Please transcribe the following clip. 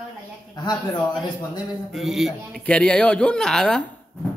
Ajá, pero respondeme esa pregunta. ¿Y qué haría yo? Yo nada.